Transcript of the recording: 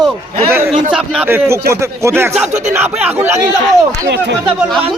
ইনসাফ না পেয়ে। কোথায়? ইনসাফ যদি না পেয়ে আগুন লাগিয়ে যাবো।